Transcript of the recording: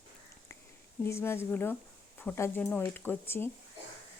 ইলিশ মাছগুলো ফোটার জন্য ওয়েট করছি।